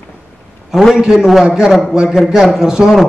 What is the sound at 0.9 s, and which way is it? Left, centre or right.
A man's voice, centre.